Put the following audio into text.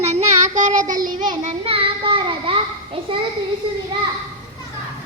ನನ್ನ ಆಕಾರದಲ್ಲಿವೆ. ನನ್ನ ಆಕಾರದ ಹೆಸರು ತಿಳಿಸುವಿರಾ?